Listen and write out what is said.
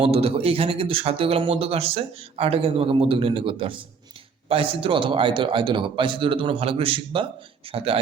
মধ্যক দেখো, এইখানে কিন্তু সাথে গেলে মধ্যক আসছে, আর এটা কিন্তু তোমাকে মধ্যক নির্ণয় করতে আসছে। পাইচিত্র অথবা আয়তলেখ, পাইচিত্রটা তোমরা ভালো করে শিখবা, সাথে।